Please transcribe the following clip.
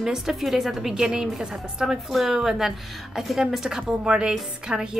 Missed a few days at the beginning because I had the stomach flu, and then I think I missed a couple more days kind of here.